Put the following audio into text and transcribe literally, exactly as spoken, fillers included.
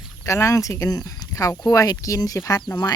กำลังสิกันข้าวคั่วเห็ดกินสิพัดหน่อไม้